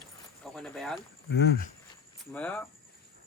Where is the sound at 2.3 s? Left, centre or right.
Centre.